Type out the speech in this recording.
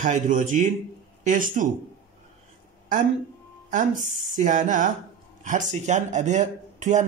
هایدرۆجین H2. ئەم سیانە هەرسێکیان ئەبێ تویان.